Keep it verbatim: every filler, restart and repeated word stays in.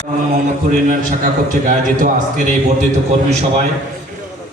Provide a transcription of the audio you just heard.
Mohammadpur union শাখা কর্তৃক আয়োজিত আজকের এই বর্ধিত কর্মী সভায়।